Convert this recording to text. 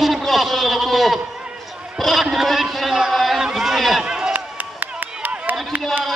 Supercross vandoor. Prachtige meters zijn daar te brengen. En ik zie daar.